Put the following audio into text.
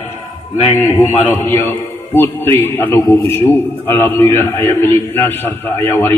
Neng Humaroh ieu putri anu bungsu, alhamdulillah aya milikna sarta aya.